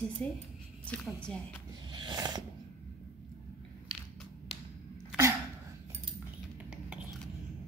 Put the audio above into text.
से चिपक जाए।